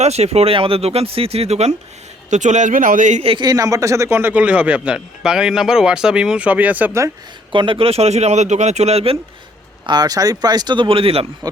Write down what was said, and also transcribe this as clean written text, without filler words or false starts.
সেই ফ্লোরে আমাদের দোকান, C3 দোকান। তো চলে আসবেন আমাদের এই নাম্বারটার সাথে কন্ট্যাক্ট করলেই হবে আপনার। বাঙালির number, WhatsApp, imo সবই আছে আপনার। কন্ট্যাক্ট করে সরাসরি আমাদের দোকানে চলে আসবেন। আর শাড়ির প্রাইসটা তো বলে দিলাম।